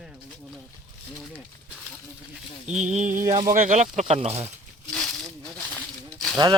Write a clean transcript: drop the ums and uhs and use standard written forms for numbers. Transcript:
ઈ આંબો કંઈક અલગ પ્રકારનો છે. રાજા.